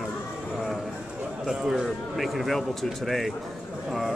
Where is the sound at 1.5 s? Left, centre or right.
Centre.